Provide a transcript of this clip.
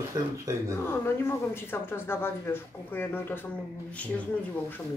Co innego. No nie mogą ci cały czas dawać, wiesz, w kółko jedno i to samo, by ci się znudziło uszami.